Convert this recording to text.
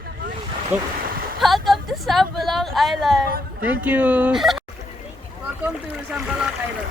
Go. Welcome to Sampaloc Island. Thank you. Welcome to Sampaloc Island.